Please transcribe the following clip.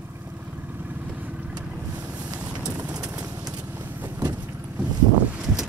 (no speech)